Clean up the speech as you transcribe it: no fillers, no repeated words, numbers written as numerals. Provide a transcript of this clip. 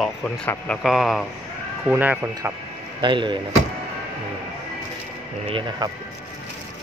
คนขับแล้วก็ คู่หน้าคนขับได้เลยนะครับ ตรงนี้นะครับ